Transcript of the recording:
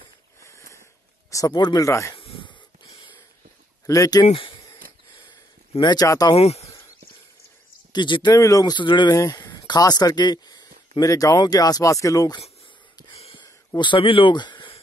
Support मिल रहा है। लेकिन मैं चाहता हूं कि जितने भी लोग मुझसे जुड़े हुए हैं, खास करके मेरे गांव के आसपास के लोग, वो सभी लोग।